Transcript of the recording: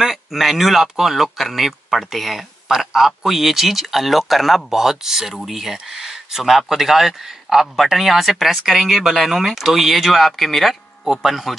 Manual आपको unlock करने पड़ते हैं, पर आपको ये चीज़ अनलॉक करना बहुत ज़रूरी है। सो मैं आपको दिखा, आप बटन यहाँ से प्रेस करेंगे बलेनो में तो ये जो है आपके मिरर ओपन हो।